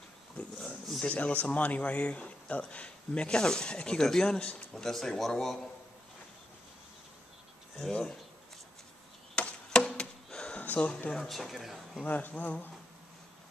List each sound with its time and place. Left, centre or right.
0.4 s a sound: centre
1.0 s a man's voice: left
4.7 s speech: centre
7.9 s speech: centre
9.3 s chop: centre
11.1 s speech: centre
12.0 s speech: left